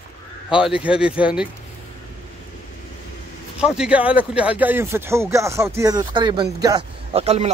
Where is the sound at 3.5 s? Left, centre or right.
Centre; by 7.4 s right.